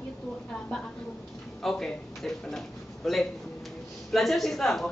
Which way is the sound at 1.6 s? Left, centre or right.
Centre.